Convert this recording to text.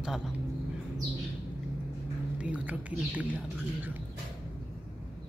Tava. Tem outro aqui no telhado, veja.